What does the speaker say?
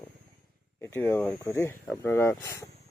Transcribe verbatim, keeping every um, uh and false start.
এটি ব্যবহার করি। আপনারা।